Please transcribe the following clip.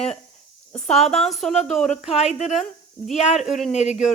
Sağdan sola doğru kaydırın. Diğer ürünleri.